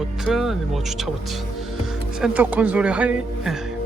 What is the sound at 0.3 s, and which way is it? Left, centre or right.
Speech, centre.